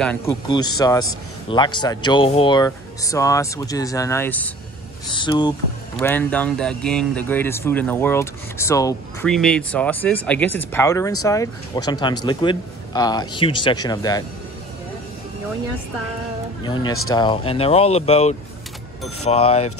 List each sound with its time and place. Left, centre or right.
0.0 s speech: centre
16.6 s speech: centre